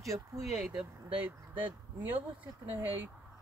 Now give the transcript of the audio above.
پویه ده نیابو چتنه هی.